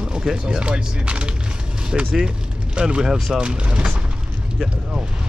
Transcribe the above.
Okay, some spicy filling. Spicy, and we have some, yeah, oh.